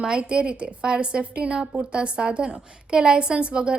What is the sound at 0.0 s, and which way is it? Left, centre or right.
A woman's voice, right.